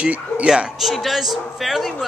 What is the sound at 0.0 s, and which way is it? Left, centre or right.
Speech, right.